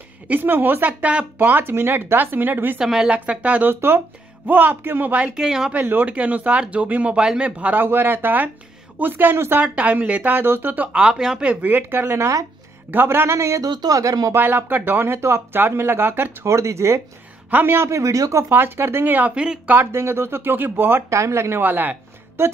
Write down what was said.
इसमें हो सकता है 5 मिनट 10 मिनट भी समय लग सकता है दोस्तों। वो आपके मोबाइल के यहाँ पे लोड के अनुसार, जो भी मोबाइल में भरा हुआ रहता है उसके अनुसार टाइम लेता है दोस्तों। तो आप यहाँ पे वेट कर लेना है, घबराना नहीं है दोस्तों। अगर मोबाइल आपका डाउन है तो आप चार्ज में लगाकर छोड़ दीजिए। हम यहाँ पे वीडियो को फास्ट कर देंगे या फिर काट देंगे दोस्तों, क्योंकि बहुत टाइम लगने वाला है। तो।